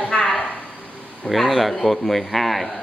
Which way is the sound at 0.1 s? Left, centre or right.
Centre.